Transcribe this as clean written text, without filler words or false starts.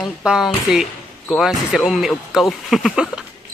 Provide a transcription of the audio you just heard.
Tang si kuan si Sir Umi ug kau.